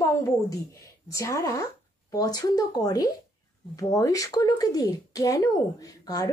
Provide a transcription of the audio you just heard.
বৌদি, যারা পছন্দ করে বয়স্ক লোকেদের। কেন? কারণ।